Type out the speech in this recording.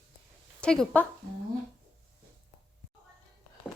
태기 오빠? 응.